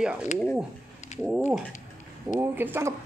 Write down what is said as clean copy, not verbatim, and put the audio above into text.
Kita tangkap.